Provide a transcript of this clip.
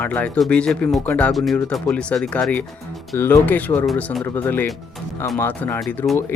ಮಾಡಲಾಯಿತು. ಬಿಜೆಪಿ ಮುಖಂಡ ಹಾಗೂ ನಿವೃತ್ತ ಪೊಲೀಸ್ ಅಧಿಕಾರಿ ಲೋಕೇಶ್ವರ್ ಅವರು ಸಂದರ್ಭದಲ್ಲಿ ಮಾತನಾಡಿದರು.